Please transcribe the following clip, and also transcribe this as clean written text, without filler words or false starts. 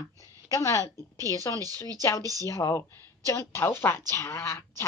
咁啊，譬如說你睡覺的時候，將頭髮擦。